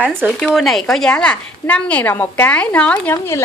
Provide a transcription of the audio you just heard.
Bánh sữa chua này có giá là 5.000 đồng một cái, nó giống như là.